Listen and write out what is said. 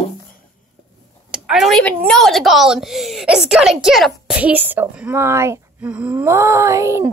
I don't even know what to call him, is gonna get a piece of my mind.